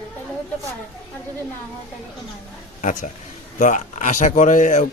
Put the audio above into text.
তাহলে হতে পারে, আর যদি না হয় তাহলে তো নাই। আচ্ছা, তো আশা করে।